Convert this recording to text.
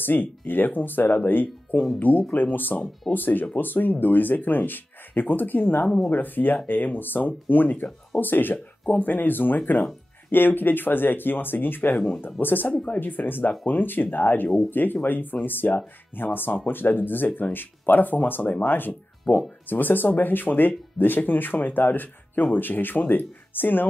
Ele é considerado aí com dupla emulsão, ou seja, possui dois ecrãs, enquanto que na mamografia é emulsão única, ou seja, com apenas um ecrã. E aí eu queria te fazer aqui uma seguinte pergunta. Você sabe qual é a diferença da quantidade ou o que que vai influenciar em relação à quantidade dos ecrãs para a formação da imagem? Bom, se você souber responder, deixa aqui nos comentários que eu vou te responder. Se não,